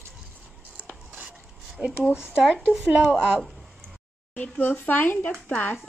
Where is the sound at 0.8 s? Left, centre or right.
Right.